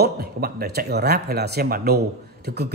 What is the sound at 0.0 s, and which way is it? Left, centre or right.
A man's voice, right.